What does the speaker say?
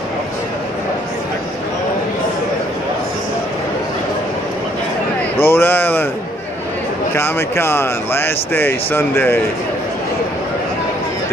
Rhode Island Comic Con, last day, Sunday.